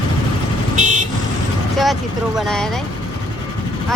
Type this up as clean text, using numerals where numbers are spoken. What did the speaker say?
કેવા ચિત્રો બનાયા નહીં?